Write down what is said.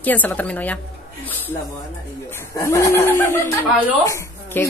¿Quién se lo terminó ya? La Moana y yo. ¿Aló? Qué.